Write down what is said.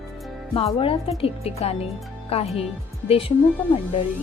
मावळात ठिकठिकाणी काही देशमुख मंडळी.